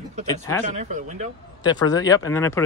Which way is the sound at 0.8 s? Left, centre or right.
Right.